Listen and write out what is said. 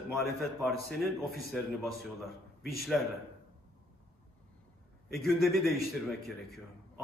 Muhalefet Partisi'nin ofislerini basıyorlar. Vinçlerle. Gündemi değiştirmek gerekiyor.